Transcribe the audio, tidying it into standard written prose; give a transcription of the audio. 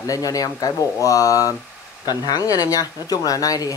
Lên cho anh em cái bộ cần thắng nha anh em nha. Nói chung là nay thì.